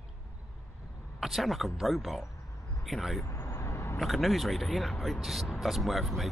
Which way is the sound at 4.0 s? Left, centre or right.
Centre.